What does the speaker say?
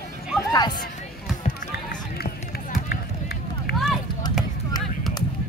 Pass.